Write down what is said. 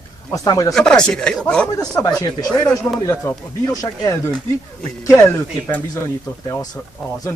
Aztán majd a szabálysértési eljárásban, illetve a bíróság eldönti, hogy kellőképpen bizonyította az ön.